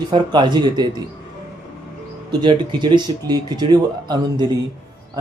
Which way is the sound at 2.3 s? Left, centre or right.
Centre.